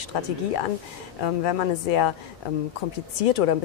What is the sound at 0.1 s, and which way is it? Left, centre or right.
A woman's voice, left.